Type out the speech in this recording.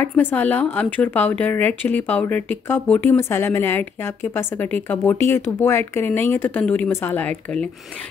Masala, amchur powder, red chilli powder, tikka boti masala मैंने add किया। आपके पास अगर टिक्का बोटी है तो वो ऐड करें, नहीं है तो तंदूरी मसाला ऐड कर लें।